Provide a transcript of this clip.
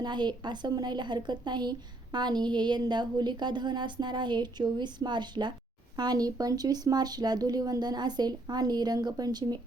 आहे असं म्हणायला हरकत नाही. आणि हे यंदा होलिका दहन असणार आहे 24 मार्चला आणि 25 मार्चला धुलिवंदन असेल आणि रंगपंचमी.